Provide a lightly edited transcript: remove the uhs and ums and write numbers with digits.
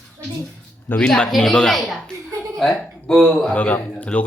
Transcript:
नवीन बातमी आहे बघा. काय? बघा लोक.